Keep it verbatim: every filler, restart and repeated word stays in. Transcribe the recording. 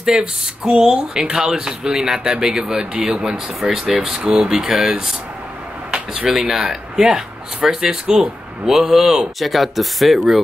Day of school. In college, it's really not that big of a deal when it's the first day of school because it's really not. Yeah, it's the first day of school. Whoa. Check out the fit real